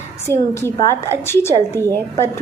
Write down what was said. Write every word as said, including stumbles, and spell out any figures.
से उनकी बात अच्छी चलती है, पर।